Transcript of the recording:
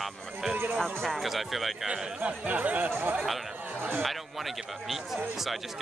Problem with it. Okay. Because I feel like I don't know. I don't want to give up meat, so I just